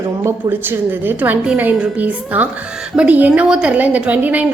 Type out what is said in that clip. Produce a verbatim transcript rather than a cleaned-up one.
ரொம்ப பிடிச்சிருந்தது. Twenty nine rupees தான். பட் என்னவோ தெரில, இந்த டுவெண்ட்டி நைன்.